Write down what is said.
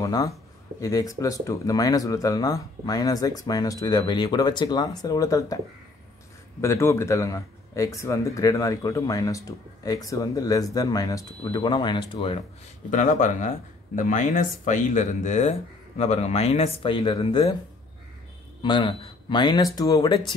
இது X plus two, இந்த minus உள்ள தள்ளுனா minus X minus two. இதை வெளியே கூட வச்சுக்கலாம். சரி, உள்ள தள்ளிட்டேன். இப்போ இந்த டூ எப்படி தள்ளுங்க? எக்ஸ் வந்து greater than equal to minus two, x வந்து less than minus two. இப்படி போனால் மைனஸ் டூ ஆகிடும். இப்போ நல்லா பாருங்கள், இந்த மைனஸ் ஃபைவ்லேருந்து, நல்லா பாருங்கள், மைனஸ் ஃபைவ்லேருந்து மைனஸ் டூவை விட.